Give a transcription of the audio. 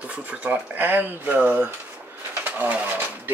The Food for Thought and the